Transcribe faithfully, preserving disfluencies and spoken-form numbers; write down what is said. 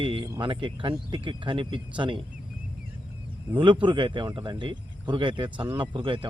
మనకి కంటికి కనిపించని నులి పురుగు అయితే ఉంటుందండి. పురుగు అయితే సన్న పురుగు అయితే.